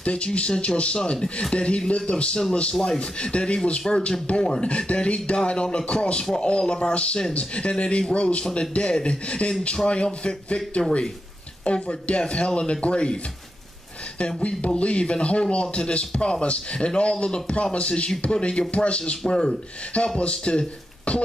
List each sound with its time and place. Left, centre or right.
0.0 s speech: left